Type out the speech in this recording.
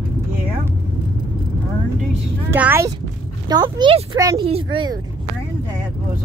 Yeah. Earned his stripes. Guys, don't be his friend. He's rude. Granddad was.